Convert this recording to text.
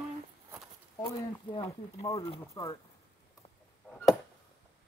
Hold the engine down, see if the motors will start.